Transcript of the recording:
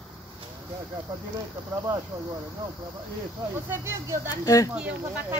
Pra cá, pra direita, pra baixo agora. Não, pra baixo. Isso aí. Você viu, Gil, daqui que os abacaxi?